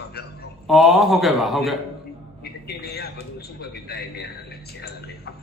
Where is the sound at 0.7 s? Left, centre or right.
Centre.